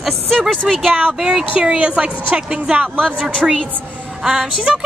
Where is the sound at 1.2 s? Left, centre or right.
Centre.